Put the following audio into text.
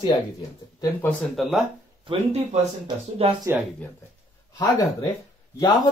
ಆಗಿದೆಯಂತೆ. 10% ಅಲ್ಲ, 20% ಅಷ್ಟು ಜಾಸ್ತಿ ಆಗಿದೆಯಂತೆ. ಹಾಗಾದ್ರೆ ಯಾವ